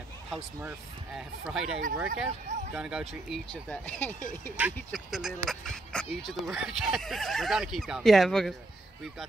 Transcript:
Post Murph Friday workout. Gonna go through each of the workouts. We're gonna keep going. Yeah, fuck it. We've got.